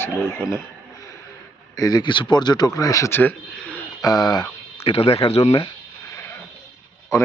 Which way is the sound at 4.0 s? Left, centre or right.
Left.